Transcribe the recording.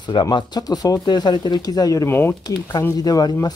が、まあちょっと想定されてる機材よりも大きい感じではあります。